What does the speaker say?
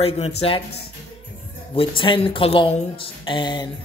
FragranceX with 10 colognes, and